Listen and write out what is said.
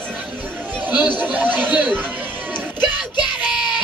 First of all to win. Go get it!